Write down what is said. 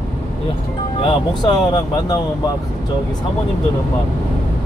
야, 목사랑 만나면 막 저기 사모님들은 막.